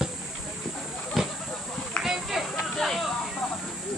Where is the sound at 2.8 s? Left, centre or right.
Centre.